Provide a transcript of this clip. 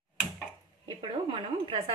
ఇప్పుడు మనం ప్రసాదం.